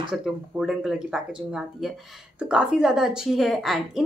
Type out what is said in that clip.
सकते हो golden colour की पैकेजिंग में आती है, तो काफ़ी ज़्यादा अच्छी है। And in